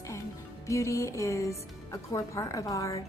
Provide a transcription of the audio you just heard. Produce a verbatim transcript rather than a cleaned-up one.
And beauty is a core part of our